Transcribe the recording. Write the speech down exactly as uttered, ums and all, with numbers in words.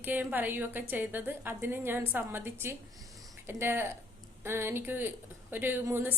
പറയുകയൊക്കെ ചെയ്തത്. അതിന് ഞാൻ സമ്മതിച്ച്. എന്റെ എനിക്ക് ഒരു മൂന്ന്.